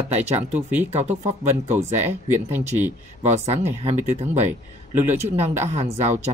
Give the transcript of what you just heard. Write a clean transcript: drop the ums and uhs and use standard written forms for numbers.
Tại trạm thu phí cao tốc Pháp Vân Cầu Giẽ, huyện Thanh Trì vào sáng ngày 24 tháng 7, lực lượng chức năng đã hàng rào chắn.